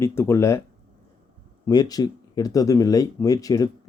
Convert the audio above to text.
கொள்ள முயற்சி எடுத்ததும் இல்லை, முயற்சி.